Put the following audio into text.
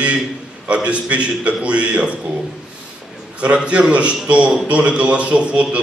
Обеспечить такую явку. Характерно, что доля голосов, отданных